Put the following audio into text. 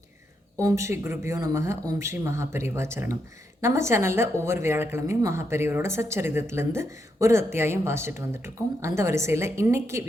ஓம் ஸ்ரீ குருபியோ நமக. ஓம் ஸ்ரீ மகாபெரிவா சரணம். நம்ம சேனலில் ஒவ்வொரு வியாழக்கிழமையும் மகாபெரியவரோட சச்சரிதத்திலேருந்து ஒரு அத்தியாயம் வாசிச்சுட்டு வந்துட்ருக்கோம். அந்த வரிசையில் இன்னைக்கு